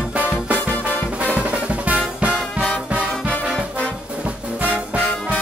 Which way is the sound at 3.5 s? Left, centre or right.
Centre.